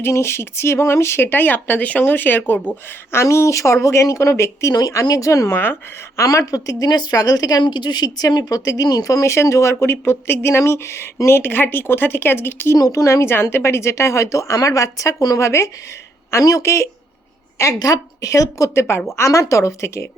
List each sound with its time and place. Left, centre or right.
0.0 s speech: left
3.2 s a woman's voice: left
4.8 s a woman's voice: left
9.3 s speech: left
12.7 s a woman's voice: left
13.1 s a woman's voice: left
15.4 s a woman's voice: left
16.4 s a woman's voice: left
16.6 s speech: left
17.6 s a woman's voice: left